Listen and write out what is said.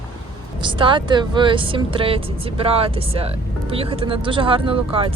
Встати в 7:30, зібратися, поїхати на дуже гарну локацію.